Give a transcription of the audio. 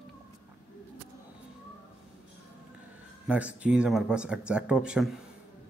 Next jeans हमारे पास exact option.